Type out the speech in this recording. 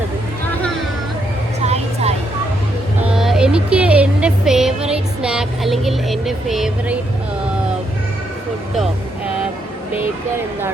ചായ് ചായ്. എനിക്ക് എന്റെ favourite snack അല്ലെങ്കിൽ എന്റെ ഫേവറേറ്റ് ഫുഡോ ബേക്കർ എന്താണ്?